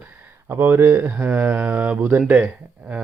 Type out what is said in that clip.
അപ്പോൾ അവർ ബുധന്റെ